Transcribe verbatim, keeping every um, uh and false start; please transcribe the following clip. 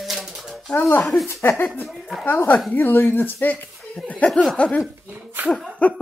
Hello, Ted. Hello, you lunatic. Hello.